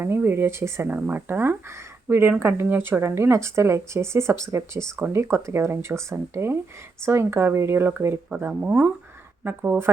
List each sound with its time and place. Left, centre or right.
0.0 s speech: right
0.9 s speech: right
5.2 s speech: right